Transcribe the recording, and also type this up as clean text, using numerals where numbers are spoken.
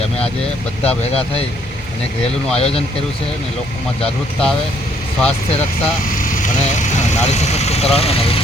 અમે આજે બધા ભેગા થઈ અને એક રેલીનું આયોજન કર્યું છે અને લોકોમાં જાગૃતતા આવે, સ્વાસ્થ્ય રક્ષા અને નારી સશક્તિકરણ અને.